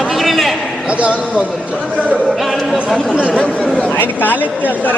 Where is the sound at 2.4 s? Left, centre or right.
Centre.